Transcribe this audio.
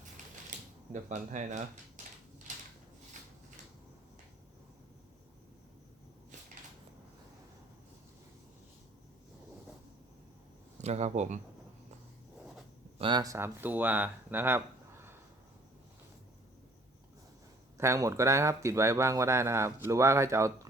เดี๋ยวฟันให้นะ นะครับผม มาสามตัวนะครับ แทงหมดก็ได้ครับ ติดไว้บ้างก็ได้นะครับ หรือว่าใครจะเอา